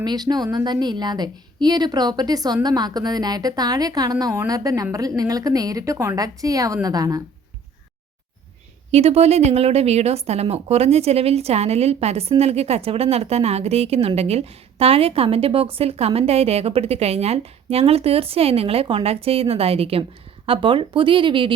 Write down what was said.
കമ്മീഷനോ ഒന്നും തന്നെ ഇല്ലാതെ ഈ ഒരു പ്രോപ്പർട്ടി സ്വന്തമാക്കുന്നതിനായിട്ട് താഴെ കാണുന്ന ഓണറുടെ നമ്പറിൽ നിങ്ങൾക്ക് നേരിട്ട് കോൺടാക്ട് ചെയ്യാവുന്നതാണ്. ഇതുപോലെ നിങ്ങളുടെ വീടോ സ്ഥലമോ കുറഞ്ഞ ചെലവിൽ ചാനലിൽ പരസ്യം നൽകി കച്ചവടം നടത്താൻ ആഗ്രഹിക്കുന്നുണ്ടെങ്കിൽ താഴെ കമൻറ്റ് ബോക്സിൽ കമൻറ്റായി രേഖപ്പെടുത്തി കഴിഞ്ഞാൽ ഞങ്ങൾ തീർച്ചയായും നിങ്ങളെ കോൺടാക്ട് ചെയ്യുന്നതായിരിക്കും. അപ്പോൾ പുതിയൊരു വീഡിയോ.